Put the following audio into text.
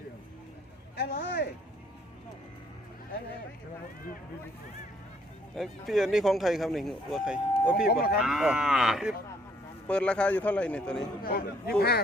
อะไร เอ้ยพี่อันนี้ของใครครับนี่วัวใครวัวพี่ ผมเหรอครับ อ๋อพี่เปิดราคาอยู่เท่าไหร่เนี่ยตัวนี้ 25